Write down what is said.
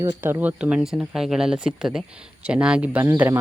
50-60 ಮೆಣಸಿನಕಾಯಿಗಳೆಲ್ಲ ಸಿಗ್ತದೆ ಚೆನ್ನಾಗಿ ಬಂದರೆ.